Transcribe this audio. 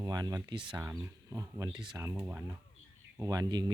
มื่อวานวันที่3วันที่3เมื่อวานเนาะ เมื่อวานยิง